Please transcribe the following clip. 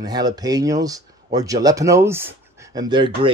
Jalapenos or jalapenos, and they're great.